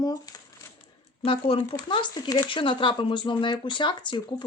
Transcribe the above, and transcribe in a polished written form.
На корм пухнастиків. Якщо натрапимо знов на якусь акцію, купимо.